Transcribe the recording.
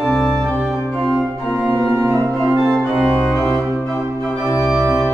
(no speech)